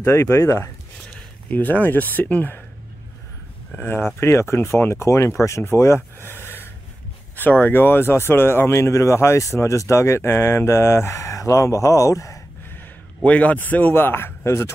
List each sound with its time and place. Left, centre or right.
0.0 s speech: left
1.5 s a man's voice: left
3.8 s speech: left
13.2 s a man's voice: centre; by 14.7 s left